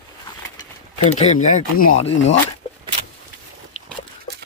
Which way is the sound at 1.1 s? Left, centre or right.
Left.